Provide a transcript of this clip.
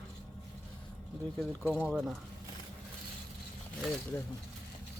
2 কেজির কম হবে না। এই দেখুন।